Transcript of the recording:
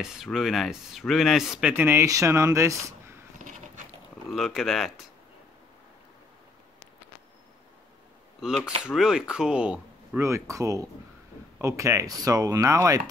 Really nice. Really nice patination on this. Look at that. Looks really cool. Really cool. Okay, so now I